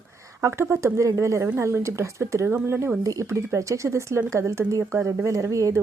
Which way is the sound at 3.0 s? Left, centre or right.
Right.